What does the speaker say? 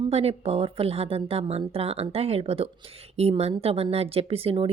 Powerful ಆದಂಥ ಮಂತ್ರ ಅಂತ ಹೇಳ್ಬೋದು. ಈ ಮಂತ್ರವನ್ನು ಜಪಿಸಿ ನೋಡಿ.